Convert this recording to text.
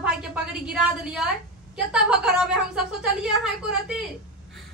भाई के पगड़ी गिरा देलियै, केतना भऽ करबै हम सब सोचलियै अहाँ एको रति।